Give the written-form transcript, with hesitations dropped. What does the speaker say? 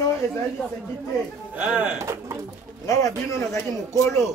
Ezali liseki te. Nga wa bino nazalaki mokolo.